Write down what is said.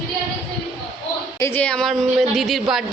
এই যে আমার দিদির বার্থডে।